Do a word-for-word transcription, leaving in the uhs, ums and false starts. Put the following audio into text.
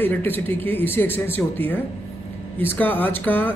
Electricity की इसी exchange से होती है। इसका आज का।